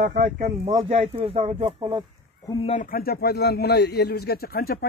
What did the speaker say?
Айткан мал жайытыбыз дагы жок болот. Кумдан канча пайдаланып, мына элибизге канча.